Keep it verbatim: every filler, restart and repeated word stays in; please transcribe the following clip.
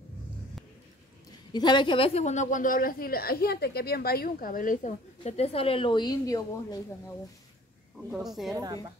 Y sabe que a veces uno cuando habla así, hay gente que es bien bayunca, le dicen, se te sale lo indio, vos, le dicen a vos. Grosero.